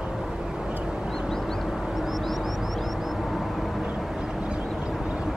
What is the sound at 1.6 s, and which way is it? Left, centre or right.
Vehicle, centre.